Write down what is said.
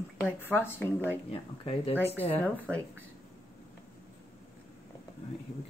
Like frosting, like Yeah, okay, that's like that. Snowflakes. All right, here we go.